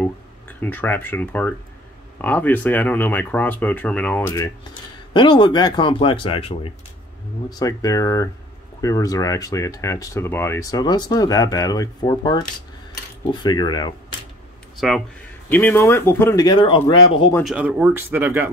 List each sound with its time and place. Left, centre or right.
0.0 s speech: centre
14.8 s speech: centre; by 16.9 s left
17.3 s speech: centre